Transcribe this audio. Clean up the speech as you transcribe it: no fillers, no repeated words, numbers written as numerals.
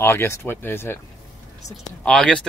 August, what day is it? 16th. August.